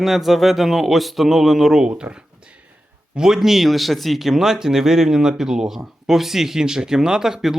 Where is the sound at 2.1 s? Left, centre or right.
Right.